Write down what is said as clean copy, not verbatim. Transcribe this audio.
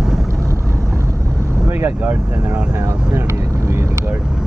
Everybody got gardens in their own house. They don't need a community garden.